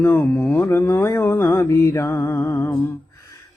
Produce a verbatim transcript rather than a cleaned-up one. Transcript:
মোর নয়নাভিরাম।